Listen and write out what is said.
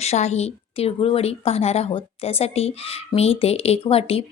शाही तिळगुळवडी पाहणार आहोत. त्यासाठी मी इथे एक वाटी.